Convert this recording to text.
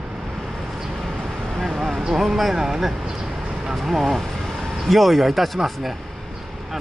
ね、まあ、5分前ならね、もう用意はいたしますね。